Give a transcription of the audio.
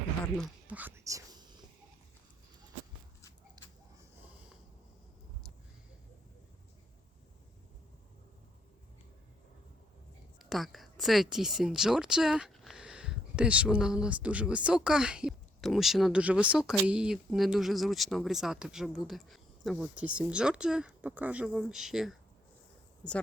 Гарно пахнеть. Так, це Тісін Джорджія. Теж вона у нас дуже висока, тому що вона дуже висока, її не дуже зручно обрізати вже буде. От Тісін Джорджія, покажу вам ще.